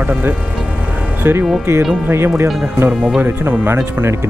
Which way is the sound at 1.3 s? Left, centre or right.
Right.